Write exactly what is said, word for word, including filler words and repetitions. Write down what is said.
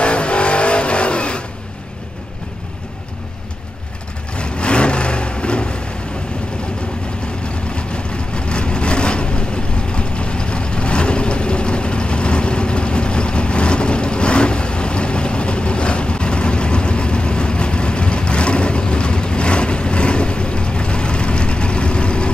(no speech)